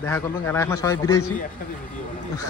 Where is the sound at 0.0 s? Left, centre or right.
Centre.